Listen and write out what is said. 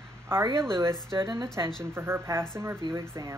Aria Lewis stood in attention for her pass and review exam.